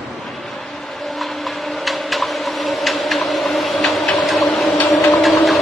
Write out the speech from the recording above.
(no speech)